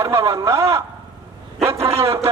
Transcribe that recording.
ಧರ್ಮವನ್ನ ಎತ್ತಿ ಹಿಡಿಯುವಂತ.